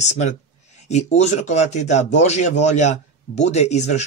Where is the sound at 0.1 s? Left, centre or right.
Left.